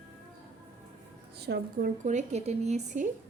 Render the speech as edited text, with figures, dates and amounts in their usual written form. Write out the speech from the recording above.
সব গোল করে কেটে নিয়েছি।